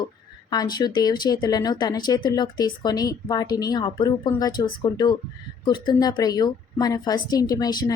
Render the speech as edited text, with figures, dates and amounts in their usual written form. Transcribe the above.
అంశు దేవ్ చేతులను తన చేతుల్లోకి తీసుకొని వాటిని అపురూపంగా చూసుకుంటూ, గుర్తుందా ప్రయు, మన ఫస్ట్ ఇంటిమేషన్?